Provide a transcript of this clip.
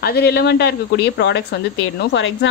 அது ரெலவெண்ட்டாக இருக்கக்கூடிய ப்ராடக்ட்ஸ் வந்து தேடணும். For example